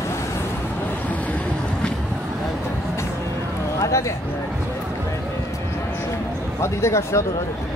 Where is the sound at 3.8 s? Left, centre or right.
Left.